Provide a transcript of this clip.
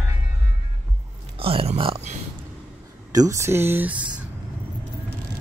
All right, I'm out. Deuces.